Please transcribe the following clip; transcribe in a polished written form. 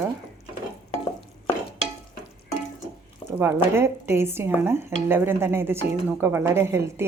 വളരെ ടേസ്റ്റിയാണ്. എല്ലാവരും തന്നെ ഇത് ചെയ്ത് നോക്കുക. വളരെ ഹെൽത്തി.